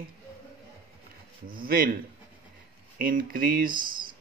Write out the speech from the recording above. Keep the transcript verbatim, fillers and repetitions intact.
Will increase.